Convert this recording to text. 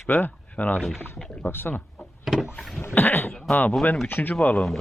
Be fena değil. Baksana. Ha, bu benim üçüncü balığımdı.